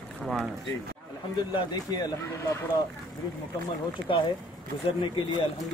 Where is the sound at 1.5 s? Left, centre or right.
Left.